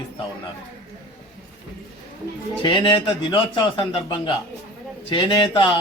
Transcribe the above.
ఉన్నారు. చేనేత దినోత్సవ సందర్భంగా చేనేత